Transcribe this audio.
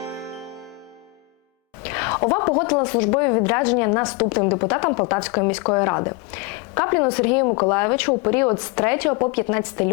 ОВА погодила службові відрядження наступним депутатам Полтавської міської ради. Капліну Сергію Миколайовичу у період з 3 по 15